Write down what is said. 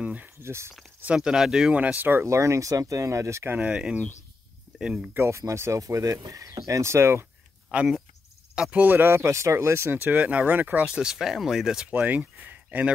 Just something I do when I start learning something, I just kind of engulf myself with it. And so I pull it up, I start listening to it, and I run across this family that's playing, and they're